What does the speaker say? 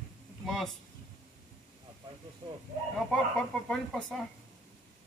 Muito manso. Rapaz, professor. Não, pode passar.